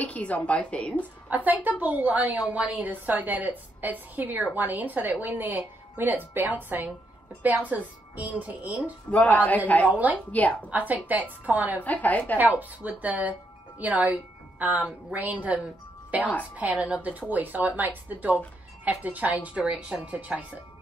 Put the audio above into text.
Squeakies on both ends. I think the ball only on one end is so that it's heavier at one end, so that when it's bouncing, it bounces end to end rather than rolling. Yeah. I think that's kind of helps with the, you know, random bounce pattern of the toy, so it makes the dog have to change direction to chase it.